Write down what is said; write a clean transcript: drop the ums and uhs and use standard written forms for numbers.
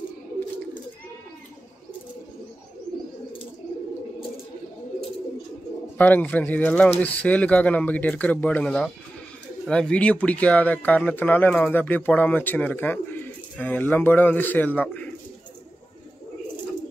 பாருங்கள் ஃப்ரெண்ட்ஸ், இதெல்லாம் வந்து சேலுக்காக நம்மக்கிட்ட இருக்கிற பேர்டுங்க தான். அதான் வீடியோ பிடிக்காத காரணத்தினால நான் வந்து அப்படியே போடாமல் வச்சுன்னு இருக்கேன். எல்லா பேர்டும் வந்து சேல் தான்.